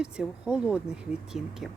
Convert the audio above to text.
Холодних відтінків.